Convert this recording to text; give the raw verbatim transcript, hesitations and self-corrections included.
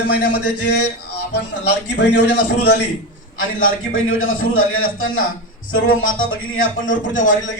महिन्यामध्ये जे आपण लाडकी बहीण योजना सुरू झाली आणि लाडकी बहीण योजना सुरू झाली असताना सर्व माता भगिनी ह्या पंढरपूरच्या वारीला.